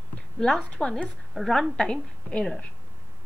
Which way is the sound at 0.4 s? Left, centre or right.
Centre.